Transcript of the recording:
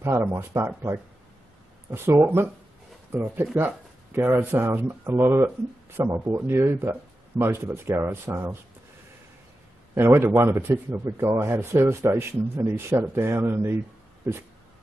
Part of my spark plug assortment that I picked up, garage sales, a lot of it, some I bought new, but most of it's garage sales. And I went to one in particular, the guy had a service station and he shut it down and he was